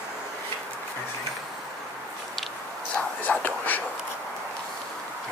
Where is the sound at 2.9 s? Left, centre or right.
Centre.